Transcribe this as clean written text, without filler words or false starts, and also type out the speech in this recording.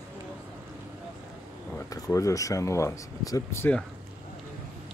Ovo je također još jedan ulaz recepcija.